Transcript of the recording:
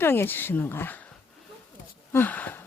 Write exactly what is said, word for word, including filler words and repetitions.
병해 주시는 거야.